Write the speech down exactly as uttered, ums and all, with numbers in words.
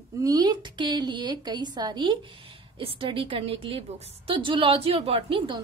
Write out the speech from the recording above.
NEET के लिए कई सारी स्टडी करने के लिए बुक्स। तो जूलॉजी और बॉटनी दोनों।